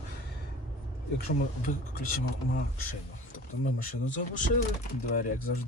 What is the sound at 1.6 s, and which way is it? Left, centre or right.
Speech, left.